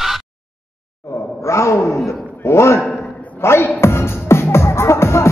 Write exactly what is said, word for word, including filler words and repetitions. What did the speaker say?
Round one, fight!